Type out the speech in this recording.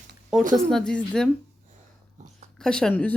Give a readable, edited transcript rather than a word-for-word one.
Ortasına dizdim. Kaşarın üzerine.